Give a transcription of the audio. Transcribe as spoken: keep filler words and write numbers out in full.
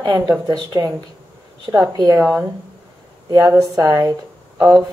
End of the string should appear on the other side of.